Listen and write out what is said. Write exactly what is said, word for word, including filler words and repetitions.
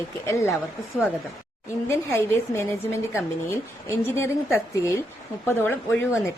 എല്ലാവർക്കും സ്വാഗതം. Indian highways management കമ്പനിയിൽ എഞ്ചിനീയറിംഗ് തസ്തികയിൽ മുപ്പതോളം ഒഴിവ് വന്നിട്ടുണ്ട്.